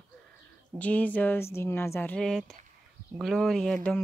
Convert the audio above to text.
Jesus din Nazaret, glorie Domnului.